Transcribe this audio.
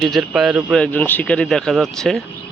ব্রিজের পায়ের উপরে একজন শিকারী দেখা যাচ্ছে।